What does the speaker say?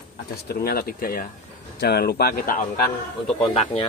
Ada setrumnya atau tidak ya. Jangan lupa kita on kan untuk kontaknya.